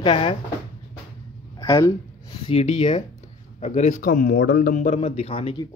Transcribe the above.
का है, LCD है। अगर इसका मॉडल नंबर मैं दिखाने की।